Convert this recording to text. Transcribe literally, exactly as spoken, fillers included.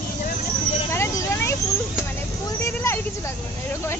মানে দুজনেই ফুল, মানে ফুল দিয়ে দিলে আর কিছু লাগবে না, এরকম।